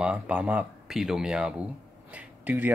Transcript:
ဘာမှဖိလို့မရဘူး။ဒုတိယ